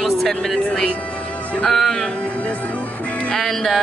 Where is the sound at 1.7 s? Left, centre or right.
Centre.